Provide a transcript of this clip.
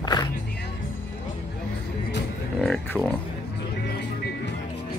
Very cool.